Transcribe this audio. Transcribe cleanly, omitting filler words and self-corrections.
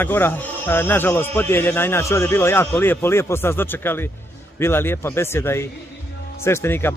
Gora, nažalost, podijeljena, inače ovdje je bilo jako lijepo, lijepo su nas dočekali, bila lijepa besjeda i sveštenika.